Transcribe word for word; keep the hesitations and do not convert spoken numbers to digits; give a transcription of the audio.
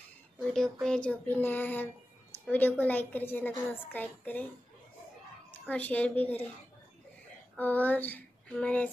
Video पे जो भी नया है वीडियो को लाइक करें, चैनल को सब्सक्राइब करें और शेयर भी करें। और हमारे।